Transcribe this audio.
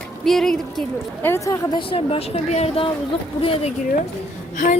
Bir yere gidip geliyoruz. Evet arkadaşlar, başka bir yer daha bulduk. Buraya da giriyoruz. Hala.